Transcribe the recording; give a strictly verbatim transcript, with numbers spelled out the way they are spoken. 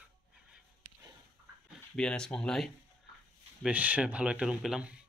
BNS মংলায় বেশ ভালো একটা রুম পেলাম।